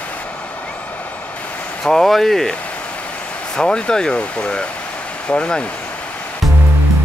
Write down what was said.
かわいい。触りたいよ、これ。触れないんだ。